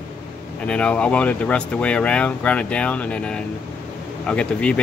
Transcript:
And then I'll weld it the rest of the way around, ground it down, and then I'll get the V-band.